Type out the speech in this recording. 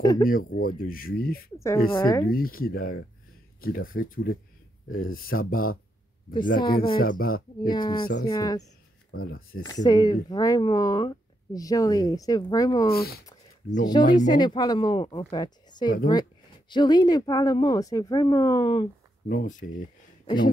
Premier roi de Juifs, et c'est lui qui a fait tous les Saba, la reine Saba et tout ça. Voilà, c'est vraiment joli. C'est vraiment joli, ce n'est pas le mot en fait. C'est vrai. Joli n'est pas le mot. C'est vraiment. Non, c'est.